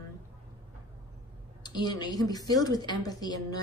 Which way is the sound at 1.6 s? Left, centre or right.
Centre.